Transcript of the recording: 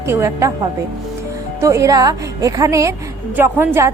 কেউ একটা হবে। তো এরা এখানে যখন